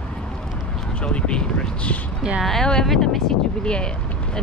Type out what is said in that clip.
Jollibee rich. Yeah, every time I see Jubilee, I